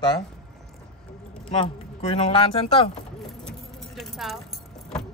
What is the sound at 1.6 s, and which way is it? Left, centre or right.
Speech, centre.